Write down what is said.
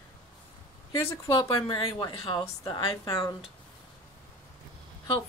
Here's a quote by Mary Whitehouse that I found helpful.